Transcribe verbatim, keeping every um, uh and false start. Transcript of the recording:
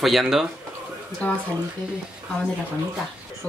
Follando. Acaba de salir, bebé. ¿A dónde la Juanita?